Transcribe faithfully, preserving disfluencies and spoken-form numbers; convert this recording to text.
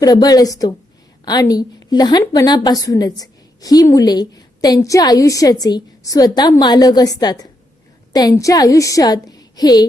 प्रबळ असतो आणि लहानपणापासूनच ही मुले त्यांच्या आयुष्याचे स्वतः मालक असतात. त्यांच्या आयुष्यात हे.